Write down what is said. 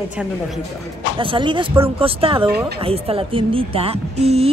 Echando un ojito. La salida es por un costado, ahí está la tiendita y